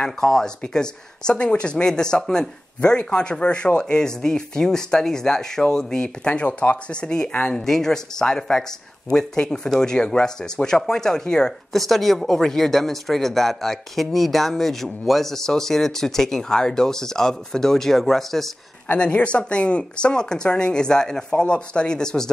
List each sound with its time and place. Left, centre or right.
0.0 s speech: centre
11.7 s speech: centre
18.9 s speech: left